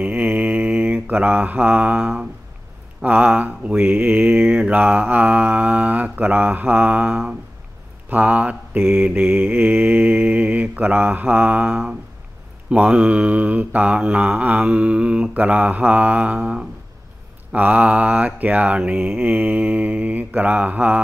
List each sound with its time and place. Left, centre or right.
0.0 s mantra: right
3.0 s speech: right